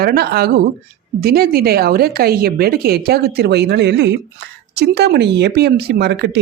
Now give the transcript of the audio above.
ಕಾರಣ ಹಾಗೂ ದಿನೇ ದಿನೇ ಅವರೆಕಾಯಿಗೆ ಬೇಡಿಕೆ ಹೆಚ್ಚಾಗುತ್ತಿರುವ ಹಿನ್ನೆಲೆಯಲ್ಲಿ ಚಿಂತಾಮಣಿ ಎಪಿಎಂಸಿ ಮಾರುಕಟ್ಟೆ.